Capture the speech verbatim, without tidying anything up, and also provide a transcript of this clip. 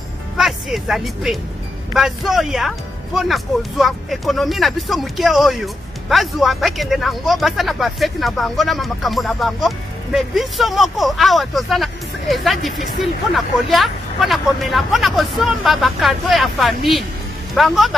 Pasi ezali mpe bazoya mpona kozwa économie na biso moke oyo bazwa, bakende na yango, basala bafêtes na bango na makambo na bango. Mais biso moko awa toza, eza difficile mpona kolia, mpona komela, mpona kosomba bacadeaux ya famille bango.